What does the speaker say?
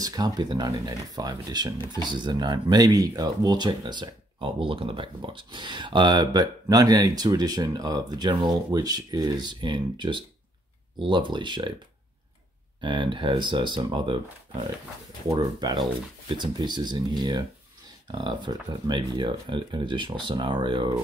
This can't be the 1985 edition. If this is the 9, maybe we'll check in a sec. We'll look on the back of the box. But 1982 edition of The General, which is in just lovely shape and has some other order of battle bits and pieces in here for maybe an additional scenario.